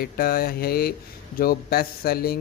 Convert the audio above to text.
बेटा है जो बेस्ट सेलिंग।